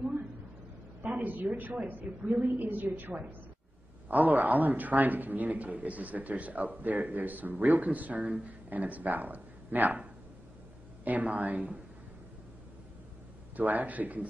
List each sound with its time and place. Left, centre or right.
1.2 s a man's voice: right
2.6 s a man's voice: right
4.1 s a man's voice: right
11.1 s speech: right
13.6 s a man's voice: right